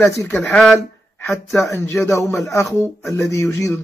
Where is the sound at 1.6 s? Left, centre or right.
Left.